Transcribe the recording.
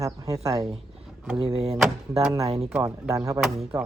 ครับให้ใส่บริเวณด้านในนี้ก่อนดันเข้าไปอย่างนี้ก่อน